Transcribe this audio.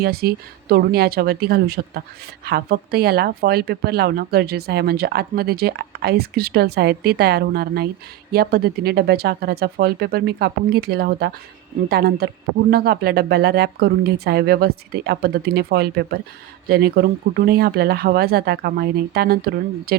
अशी तोडून याच्यावरती घालू शकता. हा फक्त याला फॉईल पेपर लावणं गरजेचं आहे, म्हणजे आतमध्ये जे आईस क्रिस्टल्स आहेत ते तयार होणार नाहीत. या पद्धतीने डब्याच्या आकाराचा फॉईल पेपर मी कापून घेतलेला होता. त्यानंतर पूर्ण आपल्या डब्याला रॅप करून घ्यायचा आहे व्यवस्थित या पद्धतीने फॉईल पेपर, जेणेकरून कुठूनही आपल्याला हवा जाता कामा नये. त्यानंतरून जे